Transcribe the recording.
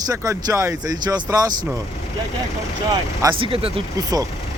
Ще кончається, нічого страшного. Яке кончай? А скільки це тут кусок?